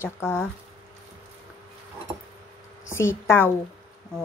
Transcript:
Tsaka sitaw.